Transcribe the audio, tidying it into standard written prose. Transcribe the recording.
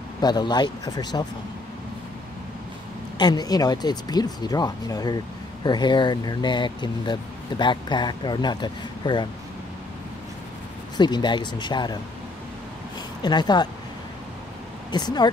by the light of her cell phone. And, you know, it's beautifully drawn. You know, her hair and her neck and the backpack, or not her sleeping bag is in shadow. And I thought, isn't art